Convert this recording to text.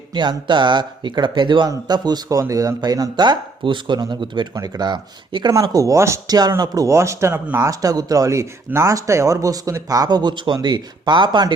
అంతా ఇక్కడ పెదవంతా పూసుకోంది, దాని పైనంతా పూసుకొని ఉందని గుర్తుపెట్టుకోండి. ఇక్కడ మనకు ఓష్ట్యాలు అన్నప్పుడు, ఓష్ట అన్నప్పుడు నాష్టా గుర్తు రావాలి. నాష్టా ఎవరు పూసుకుంది? పాప పూసుకుంది. పాప అంటే